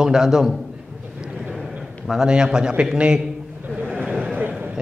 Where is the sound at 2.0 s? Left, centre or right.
Centre.